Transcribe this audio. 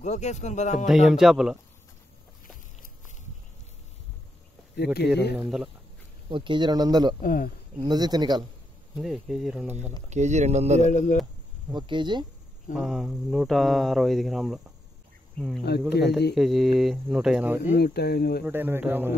దయ్యం చేపలు. ఒకటి 200. ఒక కేజీ 200. నజీక్ నికాల్ ఉంది. కేజీ 200. కేజీ 200. ఒక కేజీ 165 గ్రాములు. అది కూడా అంతే, కేజీ 180. 180 గ్రాములు.